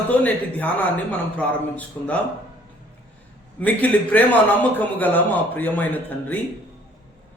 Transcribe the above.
నేటి ధ్యానాన్ని మనం ప్రారంభించుకుందాం. మిక్కిలి ప్రేమ నమ్మకము గల మా ప్రియమైన తండ్రి,